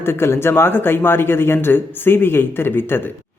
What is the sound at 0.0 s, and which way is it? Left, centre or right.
A man's voice, left.